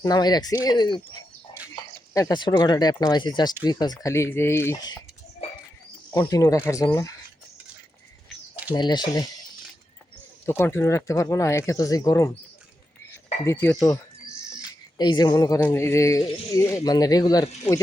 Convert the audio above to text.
নামাই রাখছি, একটা ছোটোখাটো অ্যাপ নামাইছি জাস্ট because খালি যে এই কন্টিনিউ রাখার জন্য, নাইলে আসলে তো কন্টিনিউ রাখতে পারবো না। একে তো যে গরম, দ্বিতীয়ত এই যে মনে করেন এই যে মানে রেগুলার ওই।